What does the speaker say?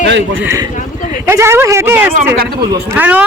এই যাইবো হেঁটে এসছে। আর ও।